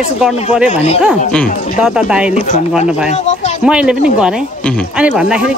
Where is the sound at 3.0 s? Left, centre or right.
Left.